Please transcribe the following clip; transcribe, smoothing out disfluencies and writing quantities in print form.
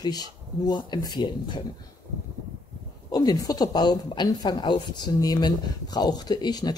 Nur empfehlen können. Um den Futterbaum vom Anfang aufzunehmen, brauchte ich natürlich